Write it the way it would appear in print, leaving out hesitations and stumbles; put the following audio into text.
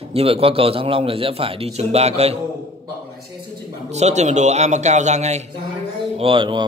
Như vậy qua cầu Thăng Long là rẽ phải đi chừng 3 cây. Bảo lái xe search trên bản đồ. Search trên bản đồ Amacao ra ngay. Ra ngay. Rồi rồi.